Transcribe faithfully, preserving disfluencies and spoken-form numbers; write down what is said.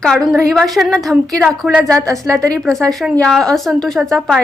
काढून रहिवाशांना धमकी दाखवल्या जात असल्या तरी प्रशासन या असंतोषाचा फायदा.